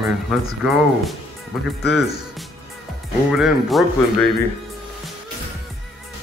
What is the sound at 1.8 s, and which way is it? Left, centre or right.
Speech, left.